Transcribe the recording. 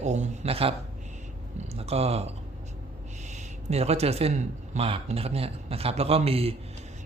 องค์นะครับ แล้วก็ นี่เราก็เจอเส้นหมากนะครับเนี่ยนะครับ แล้วก็มี